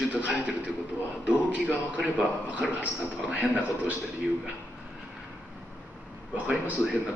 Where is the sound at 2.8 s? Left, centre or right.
Right.